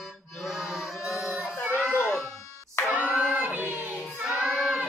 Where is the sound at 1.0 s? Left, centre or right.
Centre.